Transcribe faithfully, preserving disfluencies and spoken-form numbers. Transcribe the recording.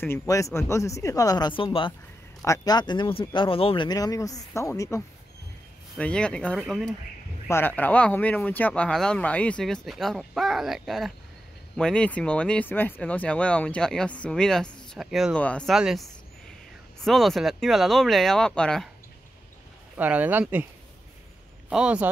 El impuesto. Entonces sí, toda la razón va. Acá tenemos un carro doble, miren amigos, está bonito. Me llega este carrito, miren. Para trabajo, miren mucha, para jalar maíz en este carro, para la cara. Buenísimo, buenísimo. Este no se agüeva, muchachos. Subidas aquí en los sales. Solo se le activa la doble, ya va para, para adelante. Vamos a ver.